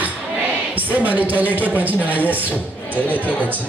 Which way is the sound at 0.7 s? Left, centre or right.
Right.